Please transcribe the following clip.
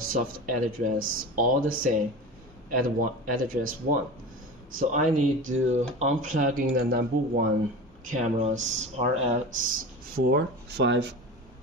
Soft address all the same at one address 1. So I need to unplug in the number 1 cameras RS4 5.